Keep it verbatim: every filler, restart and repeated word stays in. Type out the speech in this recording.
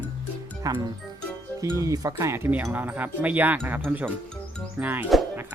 ทำ ที่ฟักไข่อาร์ทิเมียของเรานะครับ ไม่ยากนะครับท่านผู้ชม ง่ายนะครับ